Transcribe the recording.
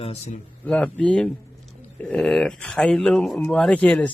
Yasin'im. Rabbim hayırlı mübarek eylesin.